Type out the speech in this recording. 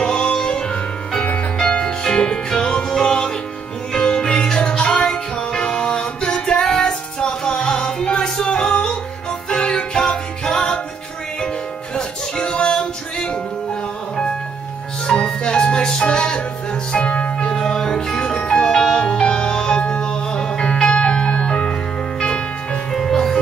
The cubicle of love, you'll be an icon on the desktop of my soul. I'll fill your coffee cup with cream, 'cause it's you I'm dreaming of. Soft as my sweater vest in our cubicle of love.